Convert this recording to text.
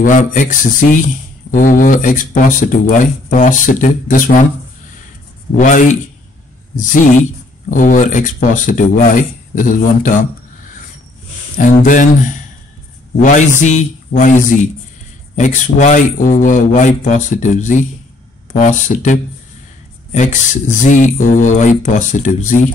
You have xz over x positive y positive, this one, yz over x positive y, this is one term, and then yz yz, xy over y positive z positive, xz over y positive z.